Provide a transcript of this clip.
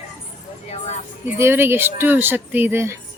ಈ ದೇವರಿಗೆ ಎಷ್ಟು ಶಕ್ತಿ ಇದೆ.